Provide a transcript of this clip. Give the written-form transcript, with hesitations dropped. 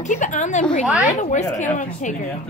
Keep it on them, Brady. You're the worst camera taker.